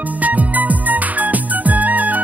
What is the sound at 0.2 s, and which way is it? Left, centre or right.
Music, right.